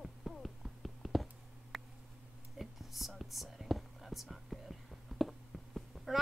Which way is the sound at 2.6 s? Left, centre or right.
Centre.